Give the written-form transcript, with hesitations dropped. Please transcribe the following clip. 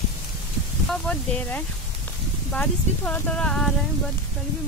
बहुत देर है, बारिश भी थोड़ा थोड़ा आ रहा है, बट फिर भी।